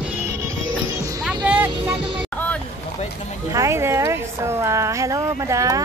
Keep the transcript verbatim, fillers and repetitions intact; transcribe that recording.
Hi there. So, uh, hello, madam.